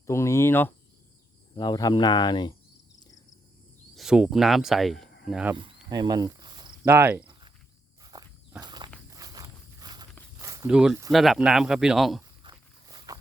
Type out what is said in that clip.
ตรงนี้เนาะ เราทำนานี่ สูบน้ำใส่นะครับ ให้มัน ได้ ดูระดับน้ำครับพี่น้อง